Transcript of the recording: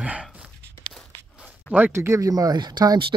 I'd like to give you my timestamp.